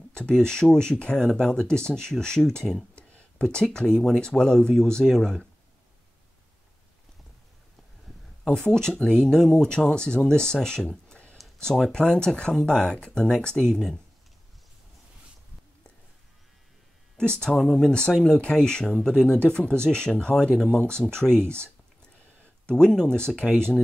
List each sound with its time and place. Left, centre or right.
0.3 s speech: centre
8.5 s speech: centre
10.8 s a sound: left
11.3 s a sound: centre
11.9 s speech: centre
17.2 s speech: centre
17.6 s speech: centre
17.8 s speech: centre
22.7 s speech: centre